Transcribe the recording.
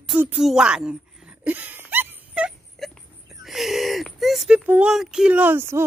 221. These people won't kill us.